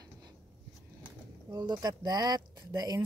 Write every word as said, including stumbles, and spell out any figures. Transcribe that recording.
Look at that. The